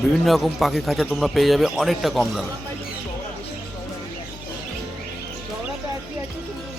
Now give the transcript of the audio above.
বিভিন্ন রকম পাখির খাঁচা তোমরা পেয়ে যাবে অনেকটা কম দামে।